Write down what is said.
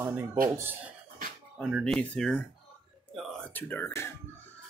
Bonding bolts underneath here. Oh, too dark.